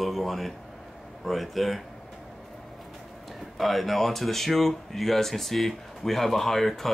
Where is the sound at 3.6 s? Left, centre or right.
Centre.